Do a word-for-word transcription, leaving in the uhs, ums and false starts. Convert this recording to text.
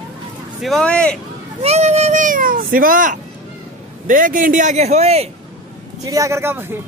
शिवा ओए, शिवा देख इंडिया के होए चिड़ियाघर का।